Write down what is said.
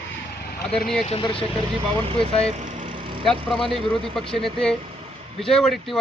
आदरणीय चंद्रशेखरजी बावनकुळे साहेब, त्याचप्रमाणे विरोधी पक्षनेते विजय वडेट्टीवार.